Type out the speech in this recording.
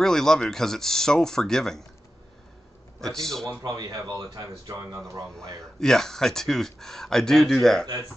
Really love it because it's so forgiving. I think the one problem you have all the time is drawing on the wrong layer. Yeah, I do. I do that. That's